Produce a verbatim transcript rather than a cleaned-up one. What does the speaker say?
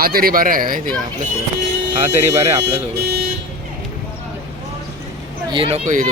हा तरी बरा आहे माहिती का आपल्यासोबत. हा तरी बरा आहे आपल्यासोबत. ये नको ये.